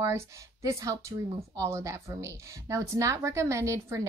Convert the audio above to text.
Marks. This helped to remove all of that for me. Now, it's not recommended for